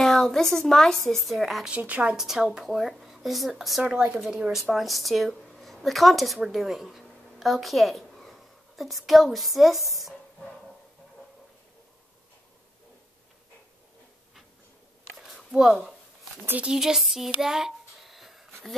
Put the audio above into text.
Now, this is my sister actually trying to teleport. This is sort of like a video response to the contest we're doing. Okay, let's go, sis. Whoa, did you just see that?